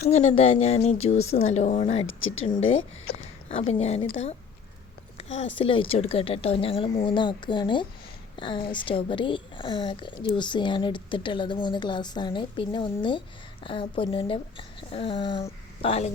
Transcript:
അങ്ങനെ എന്താ ഞാൻ ജ്യൂസ് നല്ലോണം അടിച്ചിട്ടുണ്ട്. അപ്പം ഞാനിതാ ഗ്ലാസ്സിൽ ഒഴിച്ച് കൊടുക്കട്ടെ കേട്ടോ. ഞങ്ങൾ മൂന്നാക്കുകയാണ് സ്ട്രോബെറി ജ്യൂസ് ഞാൻ എടുത്തിട്ടുള്ളത്. 3 ഗ്ലാസ്സാണ്. പിന്നെ ഒന്ന് പൊന്നൂന്റെ പാലും.